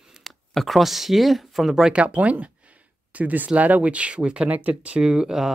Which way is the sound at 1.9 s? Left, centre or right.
Right.